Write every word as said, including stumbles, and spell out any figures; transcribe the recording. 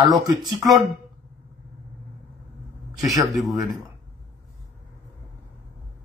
Alors que Ti Claude, c'est chef de gouvernement.